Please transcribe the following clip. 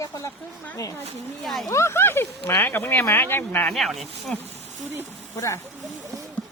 คนละครึ่งนะ นี่ ชิ้นใหญ่ หมากับมึงเนี่ยหมายังหนาแนวนี่ ดูดิ พูดอ่ะ